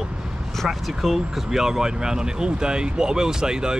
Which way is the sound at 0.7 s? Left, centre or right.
Centre.